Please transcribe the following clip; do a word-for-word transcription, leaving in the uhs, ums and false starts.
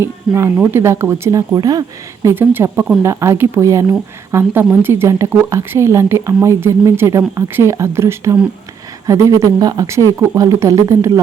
నా నోటి దాకా వచ్చినా కూడా నిజం చెప్పకుండా ఆగిపోయాను. అంత మంచి జంటకు అక్షయ్ లాంటి అమ్మాయి జన్మించడం అక్షయ్ అదృష్టం. అదేవిధంగా అక్షయ్కు వాళ్ళు తల్లిదండ్రులు.